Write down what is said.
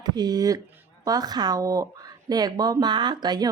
ถูก บ่เข้า เลขบ่มาก็อย่า